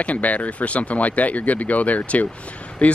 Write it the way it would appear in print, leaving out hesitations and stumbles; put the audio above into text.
Second battery for something like that, you're good to go there too. These